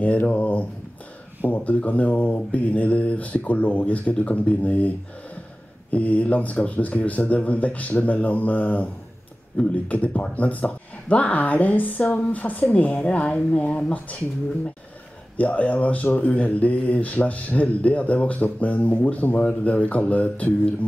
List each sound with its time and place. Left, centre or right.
0.0 s speech: left
15.3 s speech: left